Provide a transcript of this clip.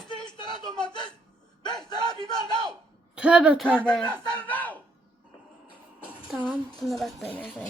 Üç tane domates, beş tane biber now. Tövbe tövbe. Sen now. Tamam, buna bakmayın arkadaşlar.